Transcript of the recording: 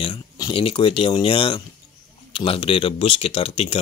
Ini kue tiaunya Mas Bri rebus sekitar 3